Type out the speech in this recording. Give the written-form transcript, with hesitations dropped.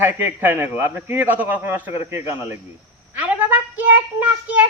খায় কেক খায় না গো। আপনি কি কত কষ্ট করে কেক আনা লাগবে? আরে বাবা, কেক না কেক।